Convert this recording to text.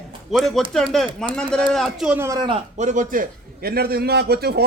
ഒരു കൊച്ചുണ്ട്, മണ്ണന്തലയിലെ അച്ചു എന്ന് പറയണ ഒരു കൊച്ച്. എന്റെ അടുത്ത് ഇന്നും ആ കൊച്ച് ഫോൺ.